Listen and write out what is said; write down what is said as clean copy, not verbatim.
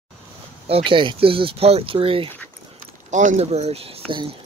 Okay, this is part 3 on the bird thing.